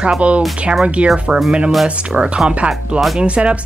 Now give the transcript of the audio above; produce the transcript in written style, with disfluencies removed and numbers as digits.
Travel camera gear for minimalist or compact blogging setups.